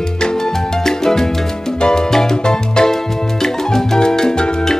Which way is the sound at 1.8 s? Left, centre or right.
Left.